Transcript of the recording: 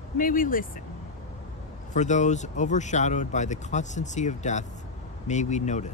May we listen. For those overshadowed by the constancy of death, may we notice.